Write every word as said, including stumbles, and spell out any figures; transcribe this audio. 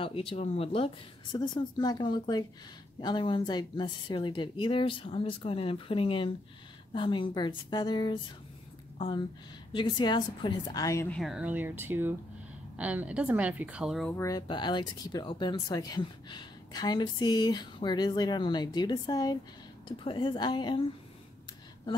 How each of them would look. So this one's not gonna look like the other ones I necessarily did either. So I'm just going in and putting in the hummingbird's feathers on. As you can see, I also put his eye in here earlier too. And it doesn't matter if you color over it, but I like to keep it open so I can kind of see where it is later on when I do decide to put his eye in. Now, the